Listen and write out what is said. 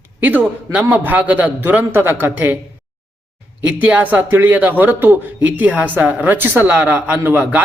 ಇದು ನಮ್ಮ ಭಾಗದ ದುರಂತದ ಕಥೆ. ಇತಿಹಾಸ ತಿಳಿಯದ ಹೊರತು ಇತಿಹಾಸ ರಚಿಸಲಾರ ಅನ್ನುವ.